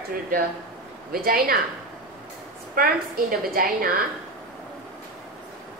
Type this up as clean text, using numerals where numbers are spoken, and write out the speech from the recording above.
Through the vagina. Sperms in the vagina.